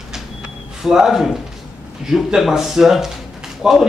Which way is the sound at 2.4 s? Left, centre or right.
Centre.